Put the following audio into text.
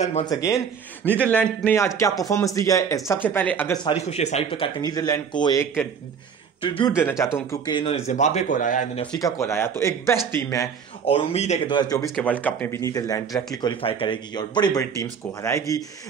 Once again Netherlands ने आज क्या परफॉर्मेंस दी है। सबसे पहले अगर सारी खुशी साइड पर करके नीदरलैंड को एक ट्रिब्यूट देना चाहता हूं, क्योंकि इन्होंने जिम्बाब्वे को हराया, इन्होंने अफ्रीका को हराया, तो एक बेस्ट टीम है और उम्मीद है कि 2024 के वर्ल्ड कप में भी Netherlands directly qualify करेगी और बड़ी बड़ी टीम्स को हराएगी।